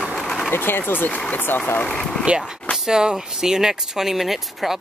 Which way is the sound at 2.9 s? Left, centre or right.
Centre.